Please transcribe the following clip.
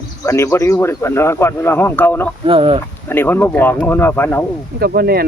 อันนี้บ่ได้อยู่บ่ได้ฝันว่าก่อนเพิ่นว่าห้องเก่าเนาะ เออเออ อันนี้เพิ่นบ่บอกเนาะเพิ่นว่าฝันเอา มันก็บ่แน่